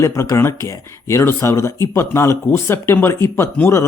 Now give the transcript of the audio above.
ಪ್ರಕರಣಕ್ಕೆ 2024 ಸೆಪ್ಟೆಂಬರ್ 23.